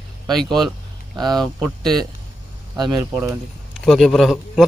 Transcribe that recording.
வைக்கோல், பொட்டு அதுமாரி போட வேண்டியது. Okay bro.